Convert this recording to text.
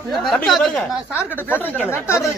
தம்பி, இங்க பாருங்க. நான் சார் கிட்ட பேசுறேன், மிரட்டாதீங்க.